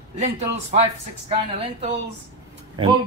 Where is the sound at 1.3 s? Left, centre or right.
Right.